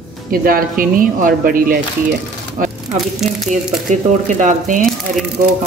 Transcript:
ये दालचीनी और बड़ी इलायची है। और अब इसमें तेज़ पत्ते तोड़ के डालते हैं और इनको।